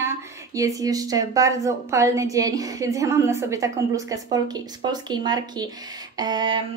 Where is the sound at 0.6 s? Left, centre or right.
Centre.